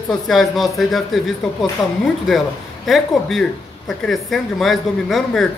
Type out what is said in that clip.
Sociais nossas aí devem ter visto eu postar muito dela. Ecobeer, está crescendo demais, dominando o mercado.